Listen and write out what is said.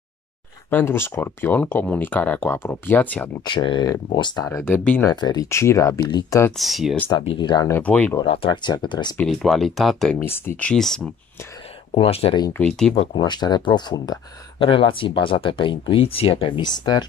Pentru Scorpion, comunicarea cu apropiații aduce o stare de bine, fericire, abilități, stabilirea nevoilor, atracția către spiritualitate, misticism, cunoaștere intuitivă, cunoaștere profundă, relații bazate pe intuiție, pe mister.